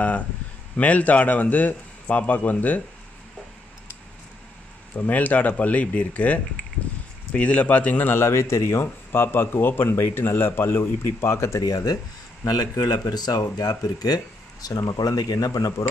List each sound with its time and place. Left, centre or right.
0.7 s a man's voice: left
4.9 s a man's voice: left
11.6 s speech: left